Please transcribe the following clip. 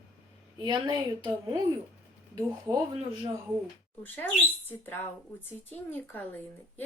Я нею тамую духовну жагу. У шелесті трав, у цвітінні калини. Я.